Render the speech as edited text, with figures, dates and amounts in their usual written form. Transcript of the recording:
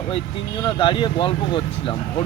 ওই তিনজনা দাঁড়িয়ে গল্প করছিলাম। ভোট।